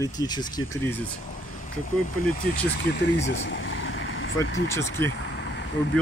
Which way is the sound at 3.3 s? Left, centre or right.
Left.